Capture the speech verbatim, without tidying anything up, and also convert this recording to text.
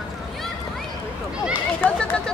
चल चल चल।